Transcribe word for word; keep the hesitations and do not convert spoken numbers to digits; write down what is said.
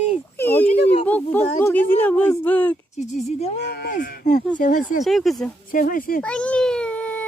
Acı da varmış burada, Bak bak bak acı da Esila bak bak. Cicisi de varmış. Heh, Sev sev. Sev kızım. Sev sev.